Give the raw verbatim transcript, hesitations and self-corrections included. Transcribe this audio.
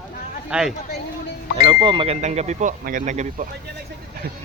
Ay. Hello po, magandang gabi po. Magandang gabi po.